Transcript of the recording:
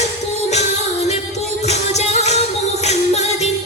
പൂമാനപ്പൂ ഖോജാ മുഹമ്മദിൻ.